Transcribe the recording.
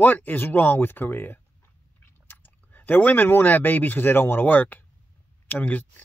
What is wrong with Korea? Their women won't have babies because they don't want to work. I mean,